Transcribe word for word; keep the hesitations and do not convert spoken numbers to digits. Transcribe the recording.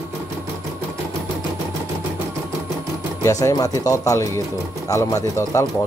Biasanya mati total gitu. Kalau mati total.